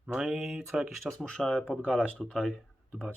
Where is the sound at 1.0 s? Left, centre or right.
Centre.